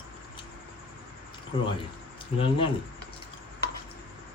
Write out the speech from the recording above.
อร่อยเนื้อแน่น